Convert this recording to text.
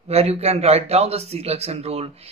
where you can write down the selection rule.